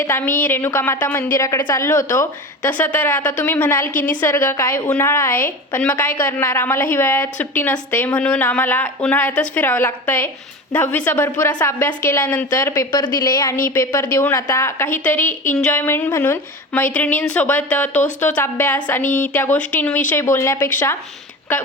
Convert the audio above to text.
आम्ही रेणुका माता मंदिराकडे चाललो होतो. तसं तर आता तुम्ही म्हणाल की निसर्ग काय, उन्हाळा आहे, पण मग काय करणार, आम्हाला हिवाळ्यात सुट्टी नसते म्हणून आम्हाला उन्हाळ्यातच फिरावं लागतं आहे. दहावीचा भरपूर असा अभ्यास केल्यानंतर पेपर दिले आणि पेपर देऊन आता काहीतरी एन्जॉयमेंट म्हणून मैत्रिणींसोबत तोच तोच अभ्यास आणि त्या गोष्टींविषयी बोलण्यापेक्षा.